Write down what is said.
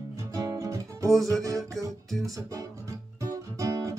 Ose dire que tu ne sais pas.